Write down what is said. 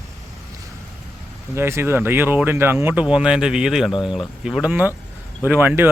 Guys, ഇത് കണ്ടോ, ഈ റോഡിന്റെ അങ്ങോട്ട് പോകുന്നതിന്റെ വീതി കണ്ടോ നിങ്ങൾ? ഇവിടുന്ന് ഒരു വണ്ടി.